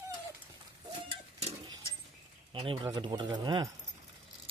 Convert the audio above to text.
உன்னை எப்படி கட்டி போட்டிருக்காங்க.